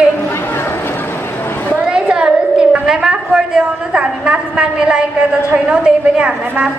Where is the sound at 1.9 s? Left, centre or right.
Centre.